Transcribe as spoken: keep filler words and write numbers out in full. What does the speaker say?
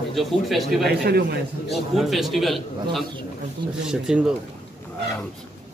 जो food festival है, वो फूड फेस्टिवल हम सचिन भाऊ, आराम से.